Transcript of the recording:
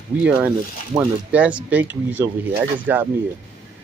We are in one of the best bakeries over here. I just got me a